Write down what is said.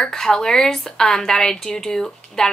Colors that I do that.